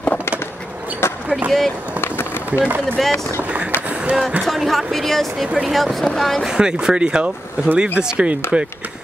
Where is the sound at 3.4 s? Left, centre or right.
Right.